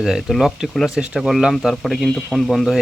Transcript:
যায়। তো লকটি খোলার চেষ্টা করলাম, তারপরে কিন্তু ফোন বন্ধ হয়ে।